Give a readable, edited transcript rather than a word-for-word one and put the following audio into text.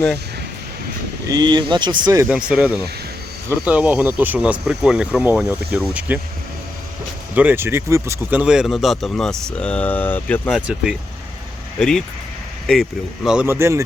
І наче все, йдемо всередину. Звертаю увагу на те, що в нас прикольні хромовані отакі ручки. До речі, рік випуску, конвейерна дата в нас 15 рік, April. Ну, але модель не